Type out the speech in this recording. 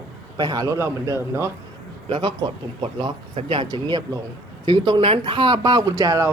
ไปหารถเราเหมือนเดิมเนาะ แล้วก็กดปุ่มปลดล็อกสัญญาณจะเงียบลง ถึงตรงนั้นถ้าเบ้ากุญแจเรา